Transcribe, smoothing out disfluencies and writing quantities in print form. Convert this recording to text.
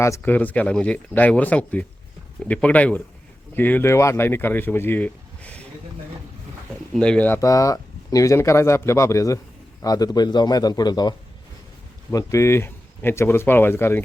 आज कहरच केला. म्हणजे ड्रायव्हर सांगतोय, दीपक ड्रायव्हर, की लय वाढलाय निकाल रेषे. म्हणजे नवीन आता नियोजन करायचं आहे आपल्या बाबऱ्याचं. आदत बैल जाऊ मैदान पडेल तेव्हा म्हणतोय ह्यांच्याबरोबरच पळवायचं, कारण.